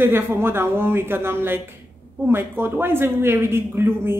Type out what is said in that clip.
Stay there for more than 1 week and I'm like, oh my god, why is everywhere really gloomy?